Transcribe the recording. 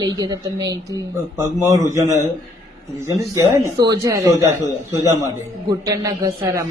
લઈ ગયા હતા તમે અહીંથી? પગમાં રૂઝન, રૂઝન જ કહેવાય ને? સોજા. સોજા, સોજા માટે. ઘૂંટણના ઘસારા.